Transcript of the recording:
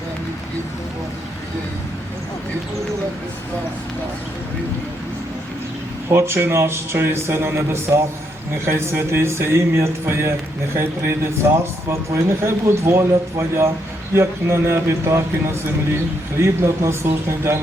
Землі плід утроби Твоєї, бо Ти породила Христа, Спаса добрих. Отче наш, що єси на небесах, нехай святиться ім'я Твоє, нехай прийде царство Твоє, нехай буде воля Твоя, як на небі, так і на землі. Хліб наш насущний дай.